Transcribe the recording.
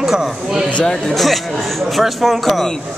Call. Exactly. First phone call. I mean,